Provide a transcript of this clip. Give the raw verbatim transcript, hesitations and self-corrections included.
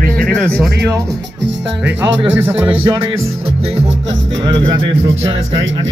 El ingeniero de sonido de Audio Ciencia Producciones, una de las grandes producciones que hay.